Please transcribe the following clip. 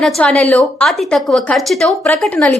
ఛానల్లో అతి తక్కువ ఖర్చుతో ప్రకటనలు.